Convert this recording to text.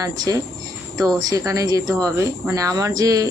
আছে, তো সেখানে যেতে হবে। মানে আমার যে